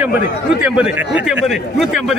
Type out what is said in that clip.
180 180 180 180.